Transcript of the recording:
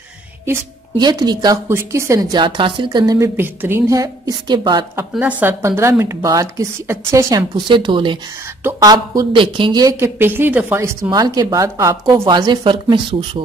ये तरीका खुश्की से निजात हासिल करने में बेहतरीन है। इसके बाद अपना सर 15 मिनट बाद किसी अच्छे शैम्पू से धो लें तो आप खुद देखेंगे कि पहली दफ़ा इस्तेमाल के बाद आपको वाज़ेह फ़र्क महसूस होगा।